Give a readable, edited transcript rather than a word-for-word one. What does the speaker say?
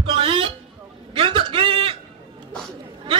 Koech gi.